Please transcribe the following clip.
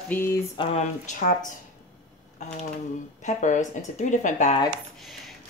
These chopped peppers into 3 different bags.